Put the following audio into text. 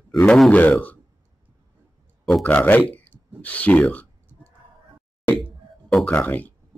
Longueur au carré sur au carré.